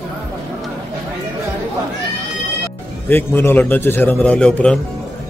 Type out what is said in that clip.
एक म्हयनो लंडनच्या शहरान रावल्या उपरांत.